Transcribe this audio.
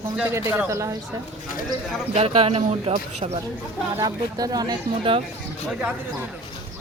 ঘুম থেকে ডেকে তোলা হয়েছে, যার কারণে মুড অফ সবার। আমার আব্বুর তো অনেক মুড অফ।